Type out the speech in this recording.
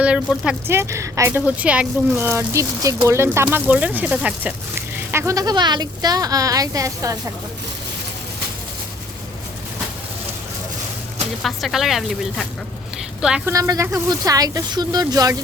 কালারের উপর থাকছে। আর এটা হচ্ছে একদম ডিপ যে গোল্ডেন, তামা গোল্ডেন, সেটা থাকছে। এখন দেখাবো আরেকটা অ্যাশ কালার থাকবে। এই যে পাঁচটা কালার অ্যাভেলেবেল থাকবে। তো এখন আমরা দেখাবো হচ্ছে আরেকটা সুন্দর জর্জেট।